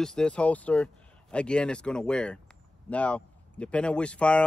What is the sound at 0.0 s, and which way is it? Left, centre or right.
Speech, centre.